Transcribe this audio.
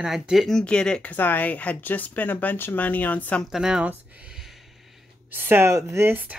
And I didn't get it because I had just spent a bunch of money on something else. So this